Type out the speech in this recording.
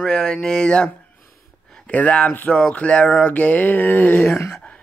Really need them, 'cause I'm so clever again.